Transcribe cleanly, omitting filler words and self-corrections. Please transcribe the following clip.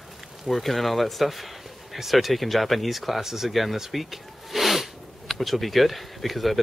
Working and all that stuff. I start taking Japanese classes again this week, which will be good because I've been